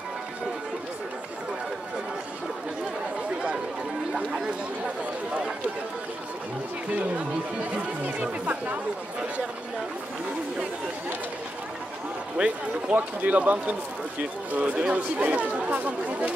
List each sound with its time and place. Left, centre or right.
6.9 s speech: right
12.4 s a man's voice: right
12.9 s speech: right
13.4 s speech: right
14.8 s a man's voice: right